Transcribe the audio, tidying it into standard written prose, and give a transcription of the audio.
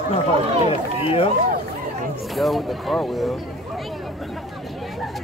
Oh, yeah, yeah. Let's go with the car wheel.